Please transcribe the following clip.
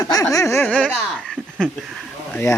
Talaga. Ayan.